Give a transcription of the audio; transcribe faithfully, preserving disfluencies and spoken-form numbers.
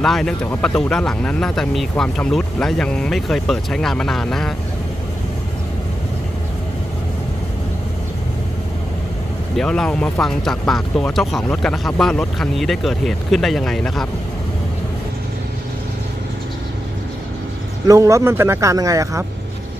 ได้เนื่องจากว่าประตูด้านหลังนั้นน่าจะมีความชำรุดและยังไม่เคยเปิดใช้งานมานานนะฮะ เดี๋ยวเรามาฟังจากปากตัวเจ้าของรถกันนะครับ ว่ารถคันนี้ได้เกิดเหตุขึ้นได้ยังไงนะครับ ลุงรถมันเป็นอาการยังไงอะครับ